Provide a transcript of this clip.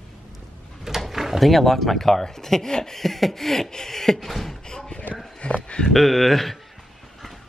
I think I locked my car.